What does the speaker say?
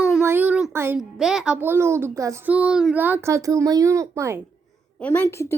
Olmayı unutmayın ve abone olduktan sonra katılmayı unutmayın. Hemen kütük.